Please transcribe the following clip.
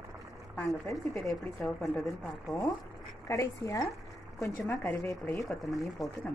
வாங்க ஃப்ரெண்ட்ஸ், இப்போ இதை எப்படி சர்வ் பண்ணுறதுன்னு பார்ப்போம். கடைசியாக கொஞ்சமாக கருவேப்பிலையும் கொத்தமல்லியும் போட்டு நம்ம